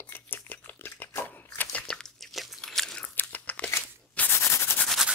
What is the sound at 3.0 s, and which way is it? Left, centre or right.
Crunch, left.